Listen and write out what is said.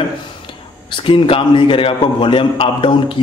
Screen काम नहीं करेगा, आपको volume up down की।